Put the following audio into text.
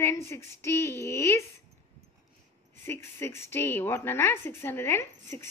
60 is 660. What, Nana? 660.